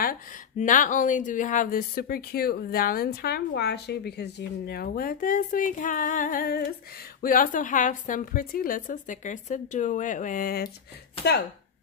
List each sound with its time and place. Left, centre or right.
0.0 s a woman's voice: left